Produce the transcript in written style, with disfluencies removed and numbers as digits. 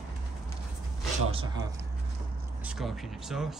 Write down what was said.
Which also have a Scorpion exhaust.